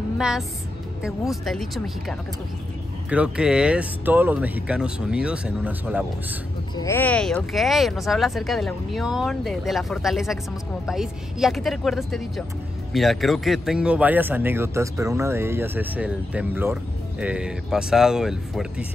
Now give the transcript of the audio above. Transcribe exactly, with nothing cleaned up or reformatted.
Más te gusta, el dicho mexicano que escogiste? Creo que es todos los mexicanos unidos en una sola voz. Ok, ok. Nos habla acerca de la unión, de, de la fortaleza que somos como país. ¿Y a qué te recuerda este dicho? Mira, creo que tengo varias anécdotas, pero una de ellas es el temblor eh, pasado, el fuertísimo.